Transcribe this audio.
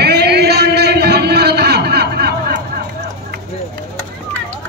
Muhammad.